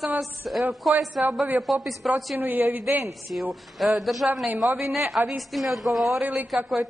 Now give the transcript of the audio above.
Sam vas ko je sve obavio popis, procjenu i evidenciju državne imovine, a vi ste mi odgovorili kako je